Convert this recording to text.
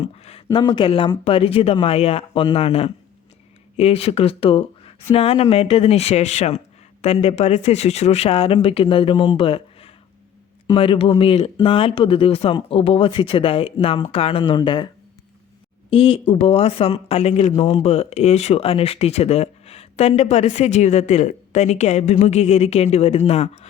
നമുക്കെല്ലാം പരിചിതമായ ഒന്നാണ്. യേശുക്രിസ്തു സ്നാനമേറ്റതിന് ശേഷം തന്റെ പരസ്യ ശുശ്രൂഷ ആരംഭിക്കുന്നതിന് മുമ്പ് മരുഭൂമിയിൽ 40 ദിവസം ഉപവസിച്ചതായി നാം കാണുന്നുണ്ട്. ഈ ഉപവാസം അല്ലെങ്കിൽ നോമ്പ് യേശു അനുഷ്ഠിച്ചത് തന്റെ പരസ്യ ജീവിതത്തിൽ തനിക്ക് അഭിമുഖീകരിക്കേണ്ടി വരുന്ന